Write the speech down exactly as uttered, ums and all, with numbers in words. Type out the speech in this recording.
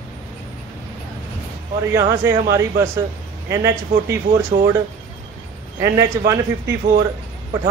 और यहाँ से हमारी बस N H forty four छोड़ N H one fifty four.